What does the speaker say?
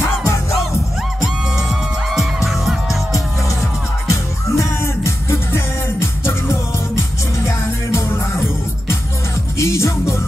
난 극단적인 놈 중간을 몰라요. 이 정도.